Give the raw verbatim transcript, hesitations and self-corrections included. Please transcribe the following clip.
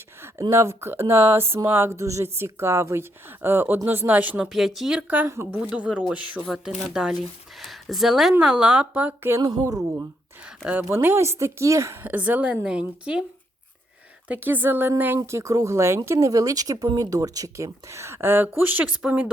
На, на смак дуже цікавий. Однозначно п'ятірка, буду вирощувати надалі. Зелена лапа кенгуру. Вони ось такі зелененькі, такі зелененькі, кругленькі, невеличкі помідорчики. Кущик з помідорчиків.